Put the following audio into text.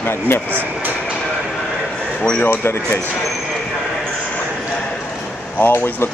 Magnificent. 4-year-old dedication. Always looking.